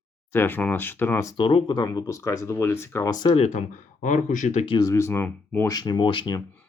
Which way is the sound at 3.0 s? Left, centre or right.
Left.